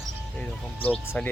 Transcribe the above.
এইরকম ব্লগ চালিয়ে।